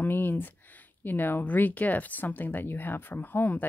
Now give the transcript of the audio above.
Means, you know, re-gift something that you have from home that